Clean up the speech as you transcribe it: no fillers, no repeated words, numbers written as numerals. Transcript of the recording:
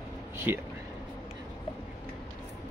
Here.